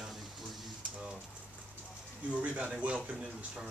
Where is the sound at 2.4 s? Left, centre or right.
Right.